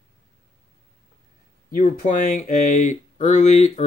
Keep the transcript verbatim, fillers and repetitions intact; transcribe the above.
You were playing a early